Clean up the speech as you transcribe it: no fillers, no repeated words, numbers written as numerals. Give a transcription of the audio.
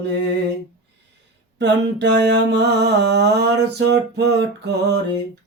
প্রাণটাই আমার ছটফট করে।